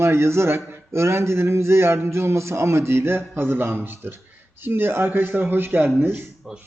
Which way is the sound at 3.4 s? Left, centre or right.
Right.